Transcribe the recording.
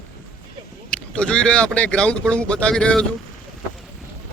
તો જોઈ રહ્યા, આપણે ગ્રાઉન્ડ પણ હું બતાવી રહ્યો છું.